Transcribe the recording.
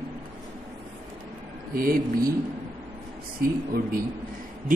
A, B, C और D.